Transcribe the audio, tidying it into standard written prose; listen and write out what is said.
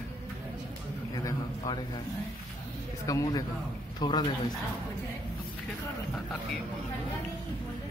ये देखो और एक है, इसका मुंह देखो, थोबड़ा देखो इसका।